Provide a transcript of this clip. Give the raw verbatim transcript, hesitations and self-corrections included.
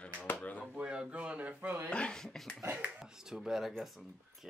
My boy out growing that fro, ain't it? It's too bad I got some.